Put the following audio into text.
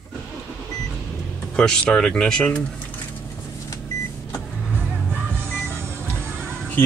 Push start ignition.